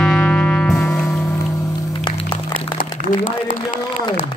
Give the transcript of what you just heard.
You're right in your arm.